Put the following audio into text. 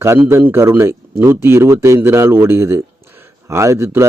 கந்தன் கருணை 125 நாள் ஓடியது.